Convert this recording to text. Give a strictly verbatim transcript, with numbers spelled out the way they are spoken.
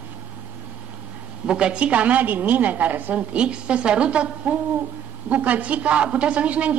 Bucățica mea din mine, care sunt X, se sărută cu bucățica, putea să nici ne.